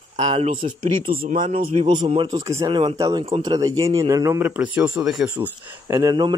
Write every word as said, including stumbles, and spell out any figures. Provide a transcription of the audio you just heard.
A los espíritus humanos vivos o muertos que se han levantado en contra de Jenny en el nombre precioso de Jesús. En el nombre